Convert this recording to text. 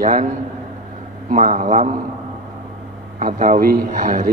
Malam atawi hari.